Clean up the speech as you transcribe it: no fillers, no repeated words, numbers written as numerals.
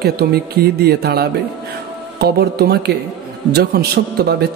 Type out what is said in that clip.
তুমি কি দিয়ে তাড়াবে? কবর তোমাকে যখন শক্তভাবে